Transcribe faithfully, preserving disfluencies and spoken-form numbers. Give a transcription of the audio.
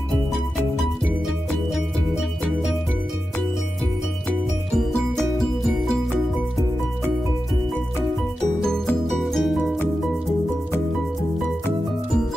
(no speech)